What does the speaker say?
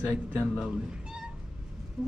Excited and lovely.